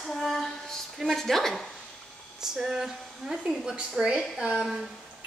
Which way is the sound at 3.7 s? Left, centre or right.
Centre.